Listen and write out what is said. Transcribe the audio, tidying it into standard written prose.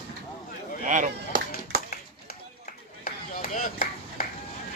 Got him.